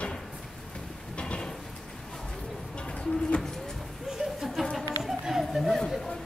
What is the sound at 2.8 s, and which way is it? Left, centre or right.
Bird, left.